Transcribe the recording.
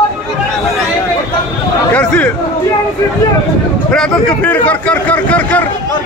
Gaarsii. Waraa dadka fiiri, kor kor kor kor kor.